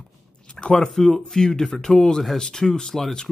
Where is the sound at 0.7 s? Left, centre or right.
Centre.